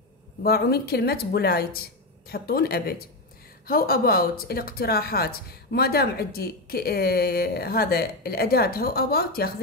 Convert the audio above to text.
باعوا من كلمة polite تحطون a bit. How about الاقتراحات، ما دام عندي هذا الأداة how about ياخذ.